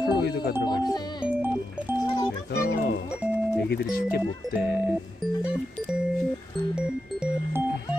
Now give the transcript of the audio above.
Fluid가 들어가 있어. 그래서 애기들이 쉽게 못 돼.